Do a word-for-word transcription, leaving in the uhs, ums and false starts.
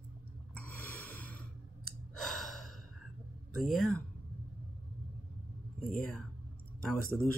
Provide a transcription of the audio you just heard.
But yeah. But yeah, I was delusional.